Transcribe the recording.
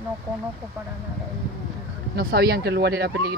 No conozco para nada. No sabían que el lugar era peligroso.